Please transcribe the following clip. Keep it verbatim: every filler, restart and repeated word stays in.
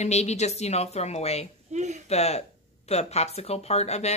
And maybe just, you know, throw them away. The, the popsicle part of it.